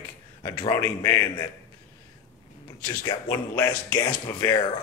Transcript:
A drowning man that just got one last gasp of air.